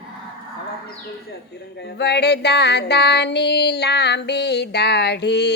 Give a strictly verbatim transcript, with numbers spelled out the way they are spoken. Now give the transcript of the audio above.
વડદાદાની લાંબી દાઢી.